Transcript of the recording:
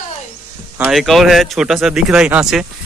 हाँ एक और है छोटा सा दिख रहा है यहाँ से।